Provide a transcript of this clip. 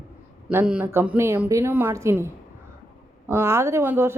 ನನ್ನ ಕಂಪ್ನಿ MDನೂ ಮಾಡ್ತೀನಿ. ಆದರೆ ಒಂದು ವರ್ಷ.